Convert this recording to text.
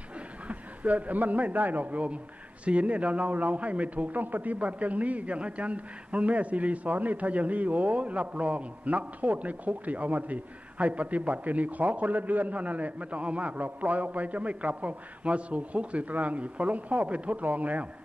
มันไม่ได้หรอกโยมศีลเนี่ยเราให้ไม่ถูกต้องปฏิบัติอย่างนี้อย่างอาจารย์แม่สิริสอนนี่ถ้าอย่างนี้โอ้รับรองนักโทษในคุกที่เอามาที่ให้ปฏิบัติอย่างนี้ขอคนละเดือนเท่านั้นแหละไม่ต้องเอามากหรอกปล่อยออกไปจะไม่กลับเข้ามาสู่คุกสู่ตารางอีกพอหลวงพ่อไปทดลองแล้ว